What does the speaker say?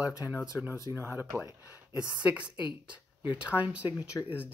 Left hand notes are notes you know how to play. It's 6/8. Your time signature is